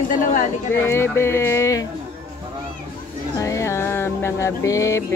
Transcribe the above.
Dalawa, halika na. Bebe. Ayan, mga bebe.